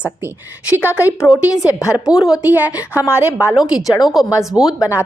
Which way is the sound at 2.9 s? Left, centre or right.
Left.